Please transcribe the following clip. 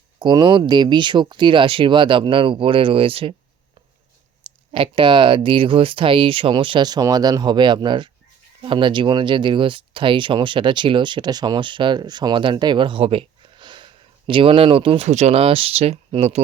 কোনো দেবী শক্তির আশীর্বাদ আপনার উপরে রয়েছে। একটা দীর্ঘস্থায়ী সমস্যার সমাধান হবে আপনার। আপনার জীবনে যে দীর্ঘস্থায়ী সমস্যাটা ছিল সেটা সমস্যার সমাধানটা এবার হবে। জীবনে নতুন সূচনা আসছে, নতুন।